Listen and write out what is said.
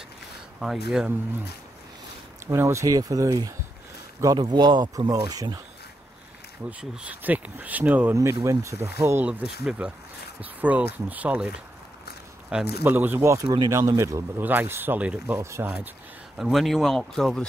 When I was here for the God of War promotion, which was thick snow and midwinter, the whole of this river was frozen solid. And, well, there was water running down the middle, but there was ice solid at both sides. And when you walked over the